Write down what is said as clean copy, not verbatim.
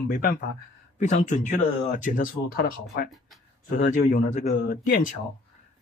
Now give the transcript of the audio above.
没办法非常准确的检测出它的好坏，所以说就有了这个电桥。